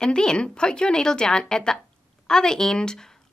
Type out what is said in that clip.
And then poke your needle down at the other end